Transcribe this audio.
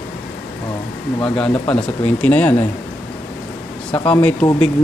Oh, gumagana pa, nasa 20 na yan eh. Saka may tubig.